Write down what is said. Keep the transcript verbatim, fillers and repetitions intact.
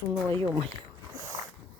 Сунула, йомаю.